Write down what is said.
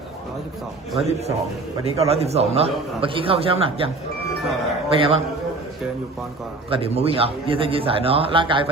112 112วันนี้ก็112เนาะเมื่อกี้เข้าชั่งน้ำหนักยัง เข้าแล้ว เป็นไงบ้าง เกินอยู่ปอนด์กว่า ก็เดี๋ยวมาวิ่งเอายืดเส้นยืดสายเนาะร่างกาย